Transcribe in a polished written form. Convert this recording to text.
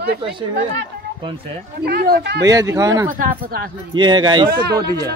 कौन से भैया दिखाओ ना। ये है गाइस। दो दिए।